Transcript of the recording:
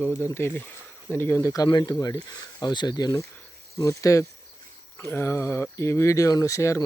ಅಂತೇಳಿ ನನಗೆ ಒಂದು ಕಮೆಂಟ್ ಮಾಡಿ ಔಷಧಿಯನ್ನು. ಮತ್ತು ಈ ವಿಡಿಯೋವನ್ನು ಶೇರ್.